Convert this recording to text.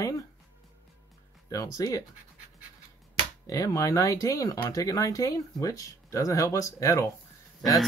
Don't see it. And my 19 on ticket 19, which doesn't help us at all. That's